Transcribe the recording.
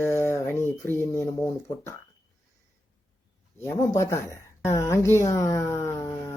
Honey ஃப்ரீன்னு என்னமோ ஒன்று போட்டான். எவன் பார்த்தான் அதை? அங்கேயும்.